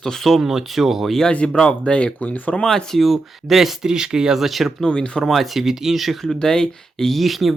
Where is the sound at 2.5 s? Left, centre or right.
Centre.